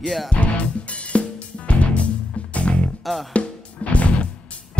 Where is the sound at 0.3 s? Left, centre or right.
Left.